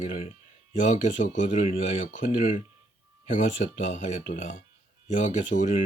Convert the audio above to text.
여호와께서 그들을 위하여 큰 일을 행하셨다 하였도다. 여호와께서 우리를